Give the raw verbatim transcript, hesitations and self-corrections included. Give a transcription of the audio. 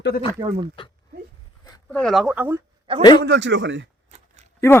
থাকে আমার মনে। কোথায় গেল আগুন? আগুন এখন আগুন জ্বলছিল ওখানে। এবার।